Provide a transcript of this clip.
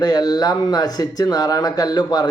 എല്ലാം നശിച്ച് നാറാണക്കല്ല്.